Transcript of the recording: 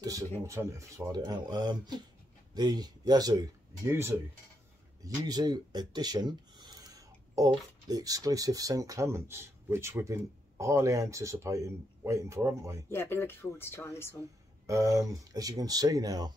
This is an alternative, so I had it out. The Yuzu edition of the exclusive St. Clement's, which we've been highly anticipating, waiting for, haven't we? Yeah, I've been looking forward to trying this one. As you can see now,